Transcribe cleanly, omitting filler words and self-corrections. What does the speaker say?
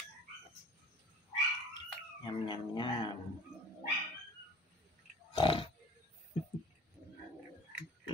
Nyam nyam nyam.